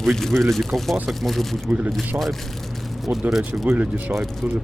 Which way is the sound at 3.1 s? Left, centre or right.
Right.